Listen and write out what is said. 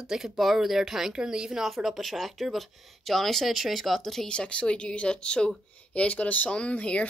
They could borrow their tanker, and they even offered up a tractor, but Johnny said sure he's got the T6, so he'd use it. So yeah, he's got his son here.